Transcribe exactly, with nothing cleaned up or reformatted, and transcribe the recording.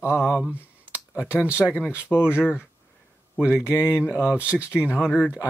Um, a ten second exposure with a gain of sixteen hundred.